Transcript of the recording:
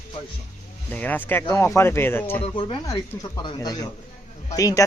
600। দেখেন, আজকে একদম অফারে পেয়ে যাচ্ছেন। অর্ডার করবেন আর স্ক্রিনশট পাঠাবেন, তাহলেই হবে। তিনটা।